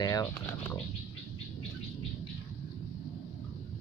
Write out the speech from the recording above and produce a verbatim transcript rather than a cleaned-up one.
แล้วครับผม